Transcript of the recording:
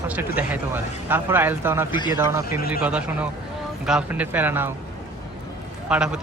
First একটু দেখাই তোমার, তারপরে আইএলটিএস দাও না, পিটিই দাও না, ফ্যামিলির কথা শোনো, গার্লফ্রেন্ডের প্যারা নাও, পাড়া।